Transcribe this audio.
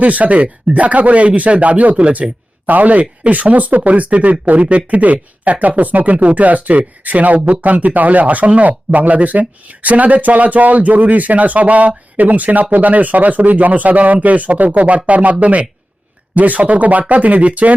সাথে দেখা করে এই বিষয়ে দাবিও তুলেছে। তাহলে এই সমস্ত পরিস্থিতির পরিপ্রেক্ষিতে একটা প্রশ্ন কিন্তু উঠে আসছে, সেনা অভ্যুত্থান কি তাহলে আসন্ন বাংলাদেশে? সেনাদের চলাচল, জরুরি সেনা সভা এবং সেনা প্রধানের সরাসরি জনসাধারণকে সতর্ক বার্তার মাধ্যমে যে সতর্ক বার্তা তিনি দিচ্ছেন।